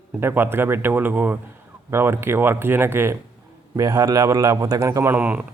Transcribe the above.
అంటే కొత్తగా పెట్టే వాళ్ళకు వర్క్ చేయడానికి బీహార్ లేబర్ లేకపోతే కనుక మనం.